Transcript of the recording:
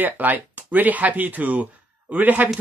Like really happy to.